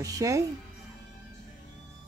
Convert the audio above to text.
Dossier.